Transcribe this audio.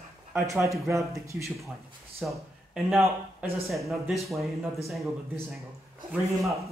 I try to grab the Kyusho point. So, and now, as I said, not this way and not this angle, but this angle. Bring him up.